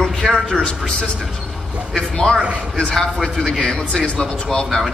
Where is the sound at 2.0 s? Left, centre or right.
Centre.